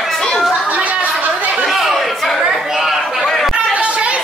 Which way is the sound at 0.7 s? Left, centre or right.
Right.